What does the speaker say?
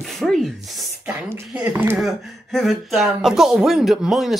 Freeze. Skank. With a damn. I've got a wound at